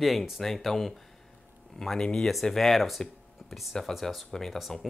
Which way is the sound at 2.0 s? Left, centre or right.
Centre.